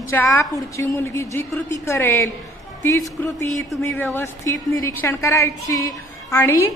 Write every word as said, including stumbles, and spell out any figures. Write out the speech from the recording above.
तुमच्या पुढची मुलगी जी कृती करेल तीच कृती तुम्ही व्यवस्थित निरीक्षण करायची आणि.